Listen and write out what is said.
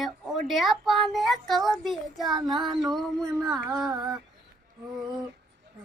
ઓઢ્યા પાને કલ બેજાના નોમના. ઓ.